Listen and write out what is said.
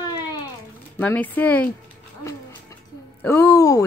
Let me see. Ooh,